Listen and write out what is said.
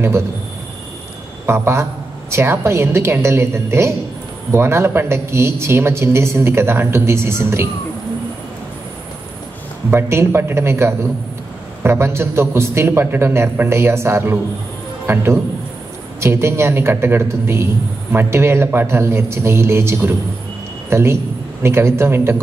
ఇవ్వదు. పాప, చేప ఎందుకు ఎండలేదంటే బోనాల పండక్కి చీమ చిందేసింది కదా అంటుంది సిసింద్రి. బట్టీలు పట్టడమే కాదు, ప్రపంచంతో కుస్తీలు పట్టడం నేర్పండి అయ్యా సార్లు అంటూ చైతన్యాన్ని కట్టగడుతుంది మట్టివేళ్ల పాఠాలు నేర్చిన ఈ లేచిగురు. తల్లి, నీ కవిత్వం వింటం.